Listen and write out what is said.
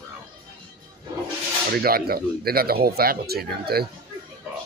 They got the whole faculty, didn't they?